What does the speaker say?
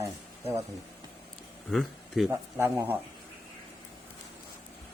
แต่ว่าถือ ฮะถือ ล้างมาหอด